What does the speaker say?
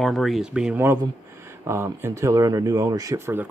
Armory as being one of them, until they're under new ownership for the